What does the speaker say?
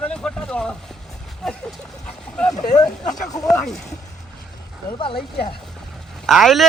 ખોટા દોડો. લઈ ગયા. આઈ લે.